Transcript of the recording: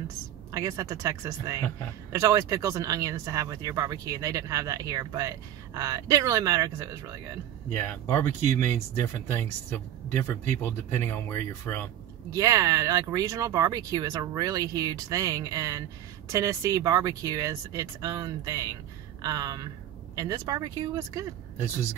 I guess that's a Texas thing. There's always pickles and onions to have with your barbecue, and they didn't have that here, but it didn't really matter because it was really good. Yeah, barbecue means different things to different people depending on where you're from. Yeah, like regional barbecue is a really huge thing, and Tennessee barbecue is its own thing. And this barbecue was good. This was